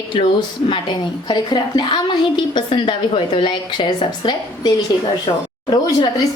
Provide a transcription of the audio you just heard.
Loss માટેની. ખરેખર આપને આ માહિતી પસંદ આવી હોય તો like, share, subscribe દિલથી કરશો. રોજ રાત્રે.